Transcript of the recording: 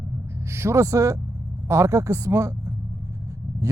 Şurası arka kısmı.